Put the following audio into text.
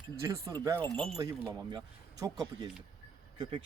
Cesur bir hayvan vallahi bulamam ya. Çok kapı gezdim. Köpek.